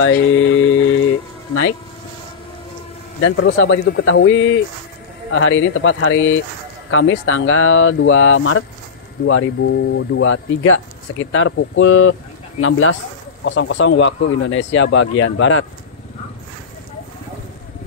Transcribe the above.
Naik. Dan perlu sahabat YouTube ketahui, hari ini tepat hari Kamis tanggal 2 Maret 2023 sekitar pukul 16.00 waktu Indonesia bagian Barat.